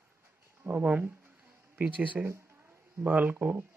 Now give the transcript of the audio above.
अब हम पीछे से बाल को।